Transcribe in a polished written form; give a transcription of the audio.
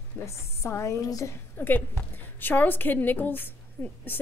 The signed. Okay, Charles Kid Nichols.